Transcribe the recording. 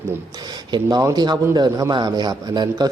มุม เห็นน้องที่เขาเพิ่งเดินเข้ามาไหมครับ อันนั้นก็